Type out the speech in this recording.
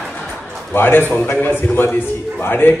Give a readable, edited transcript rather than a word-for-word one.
వాడే సొంతంగా సినిమా తీసి వాడే.